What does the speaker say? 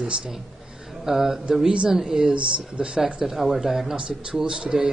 Existing. The reason is the fact that our diagnostic tools today